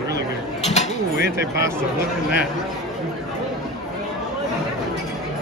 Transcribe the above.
Really good. Ooh, antipasta, look at that.